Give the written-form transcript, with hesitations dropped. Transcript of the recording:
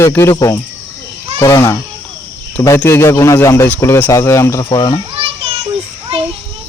একই রকম করে না তো? বাড়ি থেকে গিয়ে কোনা যে আমরা স্কুলে গেছে আছে, আমরা পড়ে না। কই।